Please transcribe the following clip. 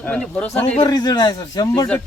म्हणजे भरोसा खरोखर रिझल्ट आहे सर, 100%.